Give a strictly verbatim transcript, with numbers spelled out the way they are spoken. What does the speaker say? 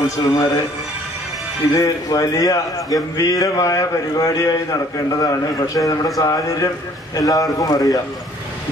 കൗൺസിലർമാരെ, ഇത് വലിയ ഗംഭീരമായ പരിപാടിയായി നടക്കേണ്ടതാണ്. പക്ഷേ നമ്മുടെ സാഹചര്യം എല്ലാവർക്കും അറിയാം.